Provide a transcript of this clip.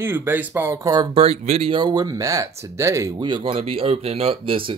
New baseball card break video with Matt. Today we are going to be opening up this